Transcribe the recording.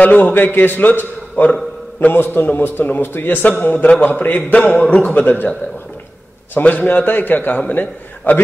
चालू हो गए केशलोच और नमोस्तु नमोस्तु नमोस्तु, ये सब मुद्रा वहां पर एकदम रुख बदल जाता है वहां पर। समझ में आता है क्या कहा मैंने? अभी।